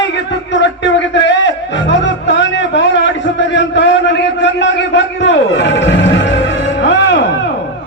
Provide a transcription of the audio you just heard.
ನಾಯಿಗೆ ತುತ್ತು ರೊಟ್ಟಿ ಒಗೆದ್ರೆ ಅದು ತಾನೇ ಬಾಲ ಆಡಿಸುತ್ತದೆ ಅಂತ ನನಗೆ ಚೆನ್ನಾಗಿ ಗೊತ್ತು. ಹಾ.